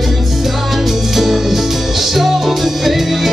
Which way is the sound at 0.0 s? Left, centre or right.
Centre.